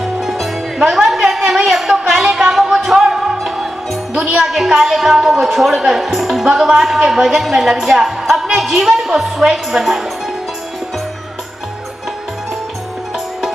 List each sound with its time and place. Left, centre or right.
0.0 s music: centre
1.5 s a sound: centre
4.1 s music: centre
4.4 s a woman's voice: centre